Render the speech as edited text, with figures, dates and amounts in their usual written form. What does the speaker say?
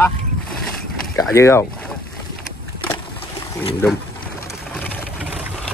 Cá dư không? Đúng.